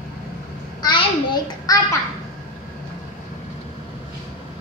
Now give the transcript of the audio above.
I make atta.